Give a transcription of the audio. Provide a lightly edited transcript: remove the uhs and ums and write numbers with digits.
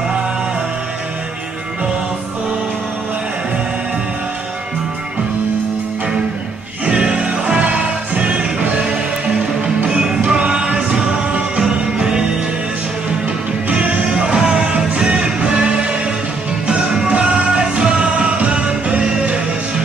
And you know full well you have to pay the price of admission. You have to pay the price of admission.